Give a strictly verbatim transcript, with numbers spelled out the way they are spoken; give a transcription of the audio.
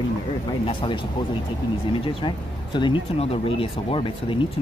The Earth, right? And that's how they're supposedly taking these images, right? So they need to know the radius of orbit. So they need to